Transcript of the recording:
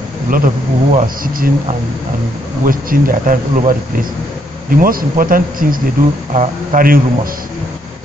A lot of people who are sitting and wasting their time all over the place. The most important things they do are carrying rumors.